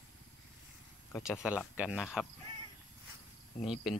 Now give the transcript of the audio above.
ก็จะสลับกันนะครับ อันนี้เป็น